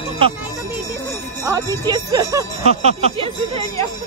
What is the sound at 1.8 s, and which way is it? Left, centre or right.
Speech, centre.